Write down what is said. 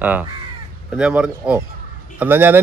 അപ്പം ഞാൻ പറഞ്ഞു, ഓ എന്നാൽ ഞാൻ.